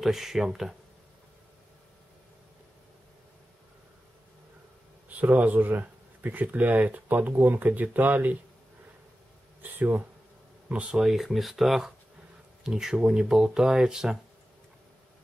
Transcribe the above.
С чем-то. Сразу же впечатляет подгонка деталей. Все на своих местах, ничего не болтается.